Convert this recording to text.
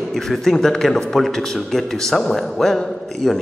If you think that kind of politics will get you somewhere, well, hiyo ni.